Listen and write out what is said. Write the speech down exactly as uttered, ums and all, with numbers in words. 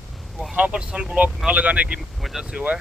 वहाँ पर sun block ना लगाने की वजह से हुआ है।